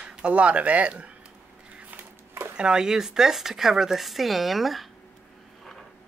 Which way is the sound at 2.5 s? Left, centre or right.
Centre.